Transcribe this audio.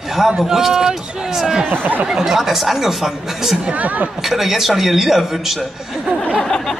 Ja, beruhigt euch doch langsam. Und gerade erst angefangen. Könnt ihr jetzt schon hier Liederwünsche.